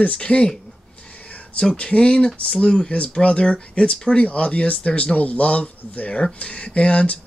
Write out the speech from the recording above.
Is Cain. So Cain slew his brother. It's pretty obvious there's no love there. And